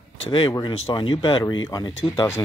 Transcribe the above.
Today we're going to install a new battery on a 2000.